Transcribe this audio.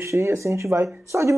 E assim a gente vai só.